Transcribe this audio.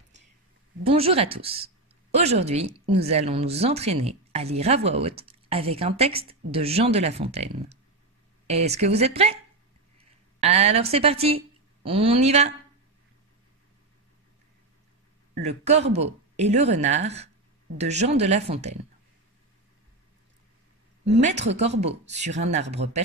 Bonjour à tous. Aujourd'hui, nous allons nous entraîner à lire à voix haute avec un texte de Jean de La Fontaine. Est-ce que vous êtes prêts? Alors c'est parti, on y va! Le Corbeau et le Renard de Jean de La Fontaine. Maître Corbeau sur un arbre.